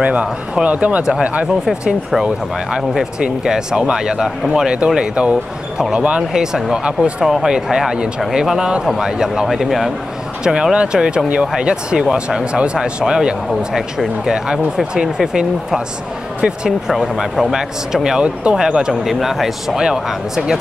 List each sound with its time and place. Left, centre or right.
0.0 s speech: right
1.0 s speech: centre
1.7 s a man's voice: centre
3.2 s speech: centre
6.3 s a man's voice: centre
10.4 s speech: centre
16.9 s speech: centre
18.2 s speech: right
19.0 s a man's voice: centre